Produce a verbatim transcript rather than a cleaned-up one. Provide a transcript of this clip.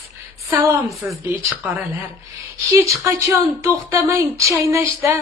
Salom sizga, ichiqoralar. Hech qachon to'xtamang chaynashdan.